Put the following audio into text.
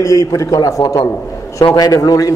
Yëy petit cola foo toll soo koy def loolu.